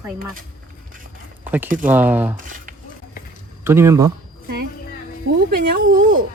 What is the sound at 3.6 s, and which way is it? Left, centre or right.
Speech, centre.